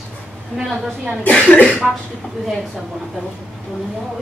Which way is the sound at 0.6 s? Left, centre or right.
Centre.